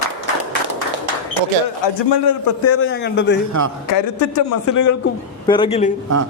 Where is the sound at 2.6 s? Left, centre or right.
Left.